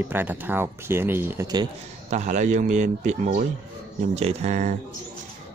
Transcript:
ប្រែថាថោក 便宜 OK តោះឥឡូវយើងមានពាក្យមួយខ្ញុំនិយាយថា។